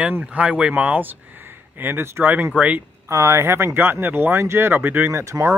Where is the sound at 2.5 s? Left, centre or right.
Right.